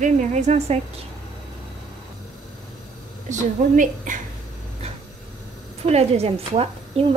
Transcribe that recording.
Mes raisins secs. Je remets pour la deuxième fois et on va